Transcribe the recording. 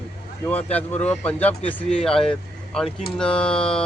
किंवा त्याचबरोबर पंजाब केसरी आहेत, आणखीन.